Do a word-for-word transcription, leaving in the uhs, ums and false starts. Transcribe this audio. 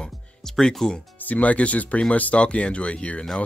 It's pretty cool. Seems like it's just pretty much stock Android here, and that was